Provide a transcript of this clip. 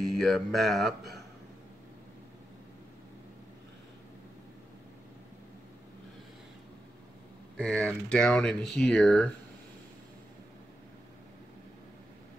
Map. And down in here,